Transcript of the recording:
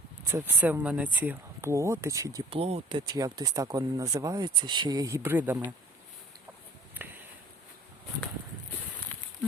Це все в мене ці плоти чи діплоти, чи як десь так вони називаються, ще є гібридами.